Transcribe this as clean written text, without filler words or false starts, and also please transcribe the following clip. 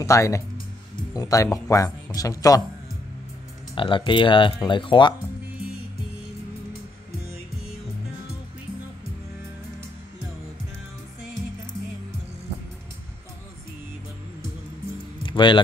Tay này, móng tay bọc vàng, màu sáng tròn, là cái lấy khóa. Về là.